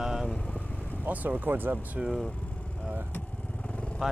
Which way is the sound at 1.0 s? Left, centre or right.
Right.